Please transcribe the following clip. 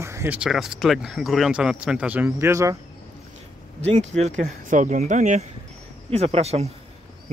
Jeszcze raz w tle górująca nad cmentarzem wieża. Dzięki wielkie za oglądanie i zapraszam.